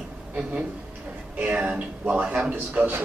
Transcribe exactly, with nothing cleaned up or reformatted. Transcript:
Mm-hmm. And while I haven't discussed